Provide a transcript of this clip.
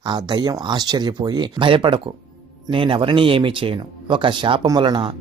ఆ దయ్యం ఆశ్చర్యపోయి, భయపడకు, నేనెవరినీ ఏమీ చేయను. ఒక శాపములన.